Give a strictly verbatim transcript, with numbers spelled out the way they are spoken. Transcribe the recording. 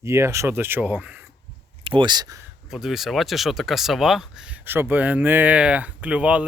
Є що до чого. Ось, подивися, бачиш, що така сова, щоб не клювали.